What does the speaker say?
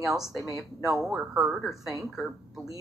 else they may know or heard or think or believe.